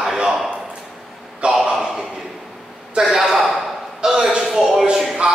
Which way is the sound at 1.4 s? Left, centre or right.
Right.